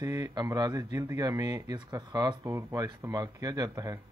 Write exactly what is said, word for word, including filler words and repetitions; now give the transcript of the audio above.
अमराज जिल्दिया में इसका ख़ास तौर पर इस्तेमाल किया जाता है।